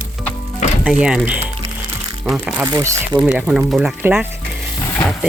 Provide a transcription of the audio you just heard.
Ayan. Mga kaabos, bumili ako ng bulaklak. At